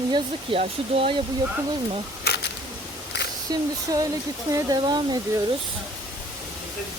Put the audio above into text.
Yazık ya, şu doğaya bu yapılır mı? Şimdi şöyle gitmeye devam ediyoruz.